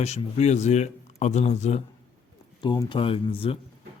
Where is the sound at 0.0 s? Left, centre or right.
Left.